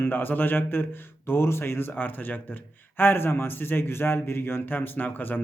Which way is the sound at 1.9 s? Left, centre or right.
Left.